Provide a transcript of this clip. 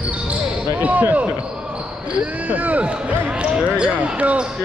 Right. There we go.